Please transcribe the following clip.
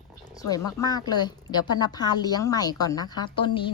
สวยมากๆเลย เดี๋ยวพนภาเลี้ยงใหม่ก่อนนะคะ ต้นนี้